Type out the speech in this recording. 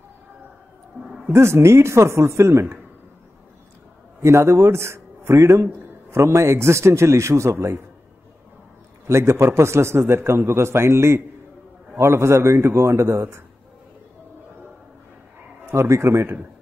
This need for fulfillment, in other words, freedom from my existential issues of life, like the purposelessness that comes because finally all of us are going to go under the earth or be cremated.